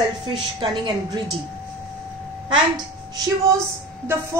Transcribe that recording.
Selfish, cunning and greedy. And she was the